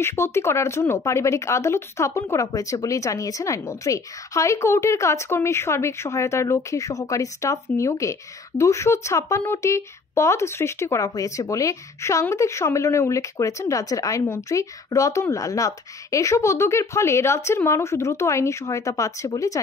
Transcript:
নিষ্পত্তি করার জন্য পারিবারিক আদালত স্থাপন করা হয়েছে বলে জানিয়েছেন আইনমন্ত্রী। হাইকোর্টের কাজকর্মের সার্বিক সহায়তার লক্ষ্যে সহকারী স্টাফ নিয়োগে 256টি পদ সৃষ্টি করা হয়েছে বলে সাংবাদিক সম্মেলনে উল্লেখ করেছেন রাজ্যের আইনমন্ত্রী রতন লাল নাথ। এসব উদ্যোগের ফলে রাজ্যের মানুষ দ্রুত আইনি সহায়তা পাচ্ছে বলে।